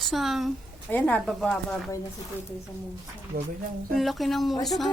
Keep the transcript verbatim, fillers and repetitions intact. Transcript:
Musang. Ayan na, babababay na si Tutoy sa musa. Babay na. Ang laki ng musang.